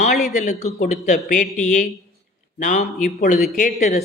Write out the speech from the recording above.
நாளிதழுக்கு கொடுத்த பேட்டியை நாம் இப்பொழுது கேட்டு.